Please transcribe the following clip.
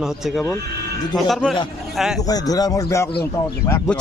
হচ্ছে কেবল। তারপর ধরার মোষ।